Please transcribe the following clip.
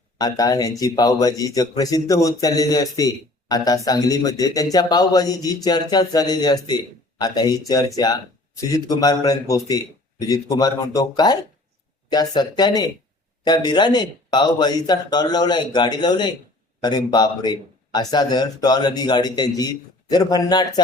आता ह्यांची पावभाजी जगप्रसिद्ध होत चाललेली असते. आता सांगलीमध्ये त्यांच्या पावभाजीची चर्चाच झालेली असते. आता ही चर्चा सुजित कुमार पर्यंत पोहोचते. सुजित कुमार म्हणतो, काय, त्या सत्याने, त्या मीराने पावभाजीचा स्टॉल लावलाय, गाडी लावलाय? अरे बापरे! असा जर स्टॉल आणि गाडी त्यांची जर भन्नाट.